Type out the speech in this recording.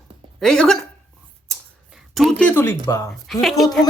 এই ওখানে টুতে তো লিখবা তুমি প্রথমে।